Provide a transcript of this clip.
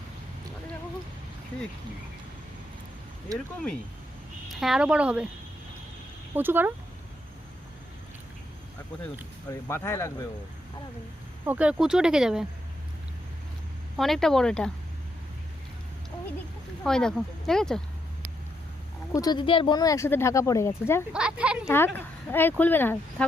ঠিক এরকমই। হ্যাঁ, আরো বড় হবে। উঁচু করো। আর কোথায় উঁচু? আরে মাথায় লাগবে ওর। ওকে কুচো ঢেকে যাবে। অনেকটা বড় এটা। ওই দেখো, দেখেছো? কুচো দিদি আর বনু একসাথে ঢাকা পড়ে গেছে। যা থাক, এই খুলবে না, থাক।